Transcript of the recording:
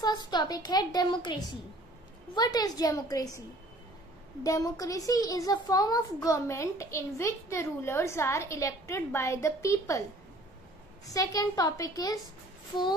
First topic है democracy. What is democracy? Democracy is a form of government in which the rulers are elected by the people. Second topic is four